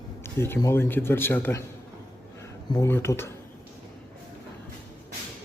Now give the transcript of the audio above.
Які маленькі дверцята були тут.